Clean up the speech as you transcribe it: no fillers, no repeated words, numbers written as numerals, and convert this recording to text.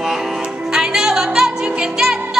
I know a boat you can get.